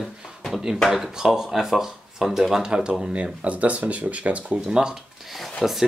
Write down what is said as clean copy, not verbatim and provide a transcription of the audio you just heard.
Und ihn bei Gebrauch einfach von der Wandhalterung nehmen. Also das finde ich wirklich ganz cool gemacht. Das